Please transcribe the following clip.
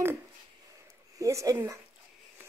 Hier ist ein.